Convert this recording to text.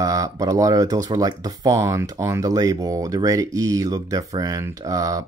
But a lot of those were like the font on the label, the rated E looked different.